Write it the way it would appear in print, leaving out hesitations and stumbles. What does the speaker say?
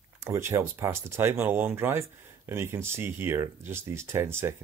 which helps pass the time on a long drive. And you can see here just these 10-second